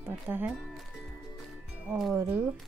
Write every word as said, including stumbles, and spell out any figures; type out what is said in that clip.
पाता है। और।